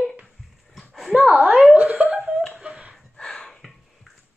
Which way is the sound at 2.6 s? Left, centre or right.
Right.